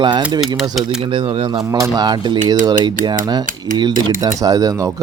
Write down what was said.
Plant വെക്കുമ്പോൾ ശ്രദ്ധിക്കേണ്ടതെന്ന് പറഞ്ഞാൽ നമ്മളെ നാട്ടിൽ ഏത് വെറൈറ്റിയാണ് ഈൽഡ് കിട്ടാൻ സാധ്യത നോക്കുക.